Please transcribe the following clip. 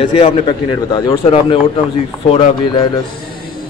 जैसे आपने पेक्टिनेट बता दिया, और सर आपने और टर्म्स भी फोराविलाइलस।